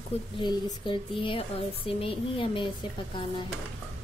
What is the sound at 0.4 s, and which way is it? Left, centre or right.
A woman's voice, centre.